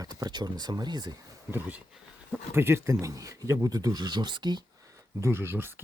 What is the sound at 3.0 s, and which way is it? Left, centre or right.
Speech, right.